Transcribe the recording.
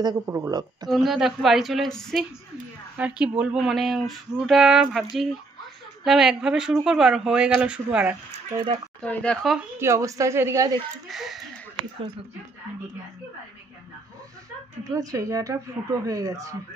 দেখো পুরো ব্লগটা। বন্ধুরা দেখো বাড়ি চলে এসেছি। আর কি বলবো, মানে শুরুটা ভাবছিলাম একভাবে শুরু করবো, আর হয়ে গেল শুরু আর এক। তো এই দেখো কি অবস্থা হয়েছে, এদিকে আয় দেখি ঠিক করে থাকো। দেখতে পাচ্ছ এই জায়গাটা ফুটো হয়ে গেছে।